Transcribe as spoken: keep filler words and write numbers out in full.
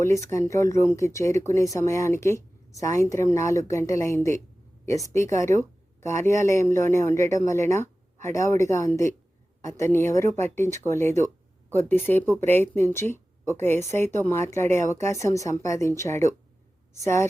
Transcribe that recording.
Police control రూమ్కి చేరుకునే సమయానికి సాయంత్రం నాలుగు గంటలైంది. ఎస్పీ గారు కార్యాలయంలోనే ఉండటం వలన హడావుడిగా ఉంది. అతన్ని ఎవరూ పట్టించుకోలేదు. కొద్దిసేపు ప్రయత్నించి ఒక ఎస్ఐతో మాట్లాడే అవకాశం సంపాదించాడు. సార్.